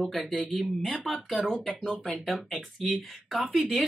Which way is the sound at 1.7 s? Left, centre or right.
Centre.